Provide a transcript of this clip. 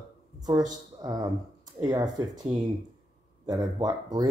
First AR-15 that I bought brand